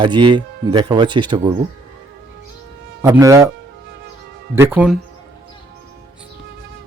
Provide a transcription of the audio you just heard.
সাজিয়ে দেখাবার চেষ্টা করব। আপনারা দেখুন।